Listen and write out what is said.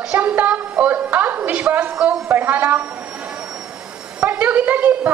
क्षमता और आत्मविश्वास को बढ़ाना। प्रतियोगिता की।